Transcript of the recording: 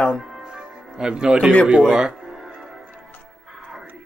I have no idea where you are.